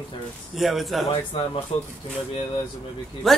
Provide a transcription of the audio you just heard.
Yeah, what's up? Why it's not a machlokes between Rabbi Eliezer and Rabbi Akiva?